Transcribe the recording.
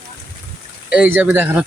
এই যে আমি দেখানোর।